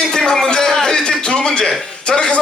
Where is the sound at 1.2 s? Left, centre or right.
Left.